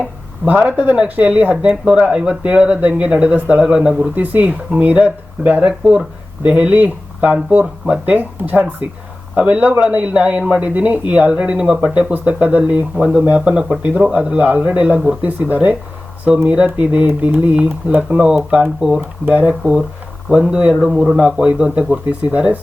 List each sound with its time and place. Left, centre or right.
0.4 s a man's voice: right
1.7 s a man's voice: centre
4.0 s a man's voice: right
5.6 s speech: centre
6.4 s a man's voice: right
19.2 s a man's voice: right; by 21.2 s centre
21.2 s a man's voice: centre